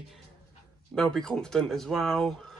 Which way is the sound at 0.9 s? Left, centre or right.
Centre.